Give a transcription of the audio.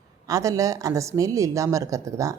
அதில் அந்த ஸ்மெல் இல்லாமல் இருக்கிறதுக்கு தான்.